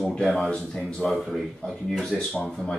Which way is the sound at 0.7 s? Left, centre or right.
Centre.